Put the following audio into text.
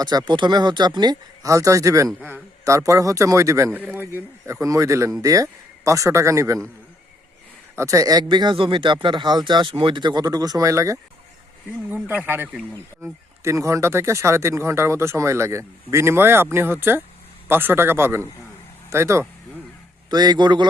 আচ্ছা, প্রথমে হচ্ছে আপনি হাল চাষ দিবেন, হ্যাঁ। তারপরে হচ্ছে মই দিবেন। মই দিন। এখন মই দিলেন, দিয়ে 500 টাকা নেবেন। আচ্ছা, এক বিঘা জমিতে আপনার হাল চাষ মই দিতে কতটুকু সময় লাগে? 3 ঘন্টা, 3.5 ঘন্টা। 3 ঘন্টা থেকে 3.5 ঘন্টার মতো সময় লাগে। বিনিময়ে আপনি হচ্ছে 500 টাকা পাবেন, তাই তো? তো এই গরুগুলো।